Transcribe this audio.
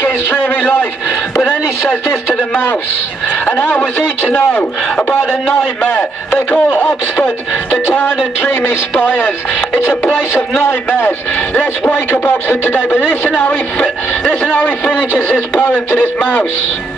His dreary life. But then he says this to the mouse. And how was he to know about the nightmare? They call Oxford the town of dreamy spires. It's a place of nightmares. Let's wake up Oxford today. But listen how he finishes his poem to this mouse.